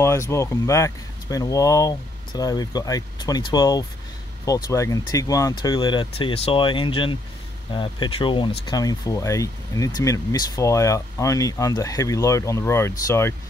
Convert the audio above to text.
Guys, welcome back. It's been a while. Today we've got a 2012 Volkswagen Tiguan 2-litre TSI engine, petrol, and it's coming for an intermittent misfire only under heavy load on the road. So